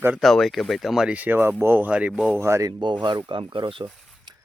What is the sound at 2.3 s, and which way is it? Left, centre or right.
Speech, right.